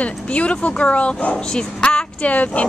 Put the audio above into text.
Beautiful girl. She's active.